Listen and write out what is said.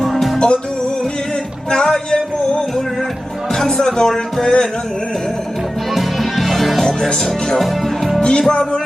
어둠이 나의 몸을 감싸돌 때는 고개 숙여 이 밤을.